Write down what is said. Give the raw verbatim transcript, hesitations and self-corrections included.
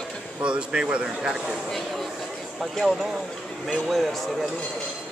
Well, there's Mayweather and Pacquiao. Pacquiao no, Mayweather sería el único.